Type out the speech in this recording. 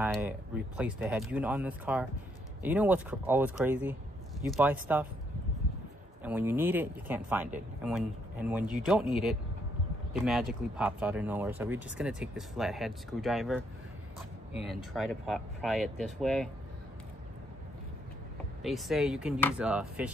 I replaced the head unit on this car. You know what's always crazy? You buy stuff, and when you need it, you can't find it. And when you don't need it, it magically pops out of nowhere. So we're just gonna take this flathead screwdriver and try to pry it this way. They say you can use a fish